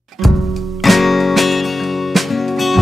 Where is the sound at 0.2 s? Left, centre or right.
Centre.